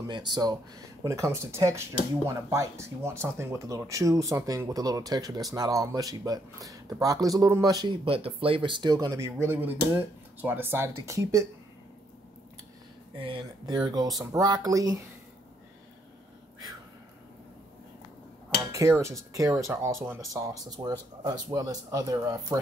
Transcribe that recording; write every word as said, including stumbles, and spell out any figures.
So when it comes to texture, you want a bite. You want something with a little chew, something with a little texture that's not all mushy. But the broccoli is a little mushy, but the flavor is still gonna be really, really good. So I decided to keep it. And there goes some broccoli. Um, carrots, is, carrots are also in the sauce, as well as, as, well as other uh, fresh.